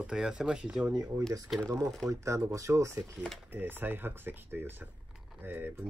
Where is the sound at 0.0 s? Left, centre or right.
Centre.